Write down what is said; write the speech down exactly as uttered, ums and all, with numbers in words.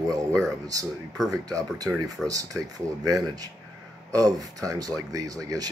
Well aware of. It's a perfect opportunity for us to take full advantage of times like these, I guess.